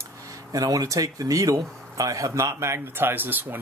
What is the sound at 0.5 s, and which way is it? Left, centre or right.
Speech, right.